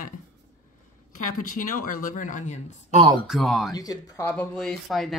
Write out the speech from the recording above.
Cappuccino or liver and onions? Oh, God. You could probably find